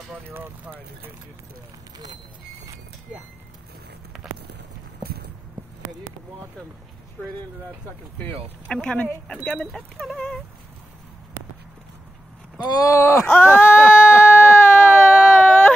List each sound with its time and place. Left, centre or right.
0.3 s speech: right
8.8 s speech: left
9.3 s speech: centre
12.7 s speech: left
13.3 s a sound: left
15.2 s whimper: centre